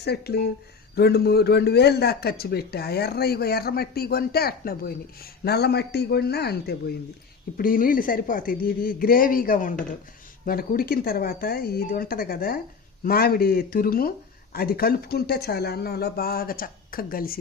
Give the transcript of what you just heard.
సెట్లు 2-3 వేలు దాకా ఖర్చు పెట్టా. ఎర్రమట్టి కొంటే అట్నే పోయినాయి, నల్ల మట్టి కొన్నా అంతే పోయింది. ఇప్పుడు ఈ నీళ్ళు సరిపోతాయి. ఇది గ్రేవీగా ఉండదు. మనకు ఉడికిన తర్వాత ఇది ఉంటుంది కదా మామిడి తురుము, అది కలుపుకుంటే చాలా అన్నంలో బాగా చక్కగా కలిసి.